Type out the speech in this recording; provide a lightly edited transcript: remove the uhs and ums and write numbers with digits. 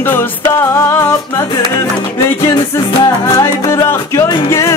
Do'st topmadim, lekin sizday biroq ko'ngil.